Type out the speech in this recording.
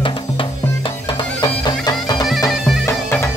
(no speech)